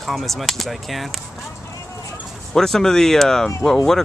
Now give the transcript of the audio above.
Calm as much as I can. What are some of the what are